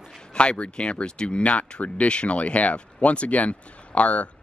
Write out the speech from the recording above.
Hybrid campers do not traditionally have. Once again, our